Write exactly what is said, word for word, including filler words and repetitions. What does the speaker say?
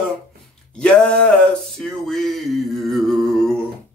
Yes, he will.